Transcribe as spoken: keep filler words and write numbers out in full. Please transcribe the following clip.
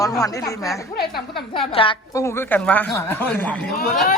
อนหอนที่ดีไหม ผู้ใดต่ำก็ต่ำแซ่บ จากโอ้โหคือกันว่า อยาก